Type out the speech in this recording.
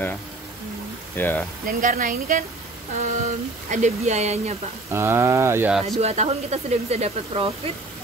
Ya. Dan karena ini kan ada biayanya, Pak. Ah, ya. Nah, 2 tahun kita sudah bisa dapat profit.